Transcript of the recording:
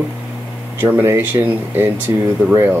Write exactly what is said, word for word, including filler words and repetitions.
Germination into the rail.